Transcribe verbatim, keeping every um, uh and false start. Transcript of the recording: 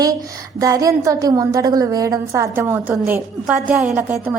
ధైర్యంతో ముందడుగులు వేయడం సాధ్యమవుతుంది. ఉపాధ్యాయులకైతే.